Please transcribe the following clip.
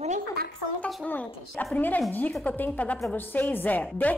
Vou nem contar porque são muitas, muitas. A primeira dica que eu tenho para dar para vocês é: dê